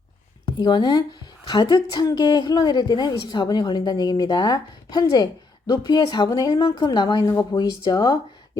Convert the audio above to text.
이거는 가득 찬 게 흘러내릴 때는 24분이 걸린다는 얘기입니다. 현재 높이의 4분의 1만큼 남아있는 거 보이시죠?